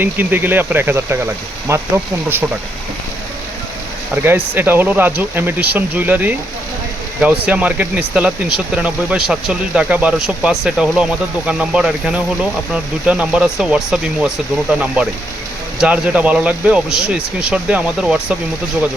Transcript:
কিনতে গেলে আপনার 1000 টাকা লাগে, মাত্র 1500 টাকা। আর গাইস, এটা হলো Raju imitation jewellery, Gausia market, নিচতলা, 393/47, ঢাকা 1205। এটা হলো আমাদের দোকান নাম্বার। আর এখানে হলো আপনার দুইটা নাম্বার আছে, হোয়াটসঅ্যাপ ইমো আছে, দুটোটা নাম্বারেই। যার যেটা ভালো লাগবে অবশ্যই স্ক্রিনশট দিয়ে আমাদের হোয়াটসঅ্যাপ ইমোতে যোগাযোগ।